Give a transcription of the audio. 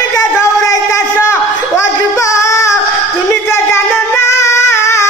দৌড়াইতাছ? ও যুবক, তুমি তো জানো না।